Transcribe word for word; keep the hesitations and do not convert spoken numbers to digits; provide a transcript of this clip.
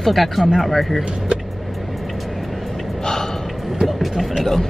Fuck, I come out right here. I'm finna go.